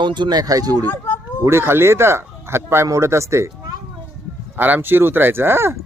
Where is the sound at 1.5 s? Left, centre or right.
Right.